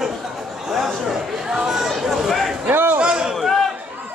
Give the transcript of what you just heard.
Yo!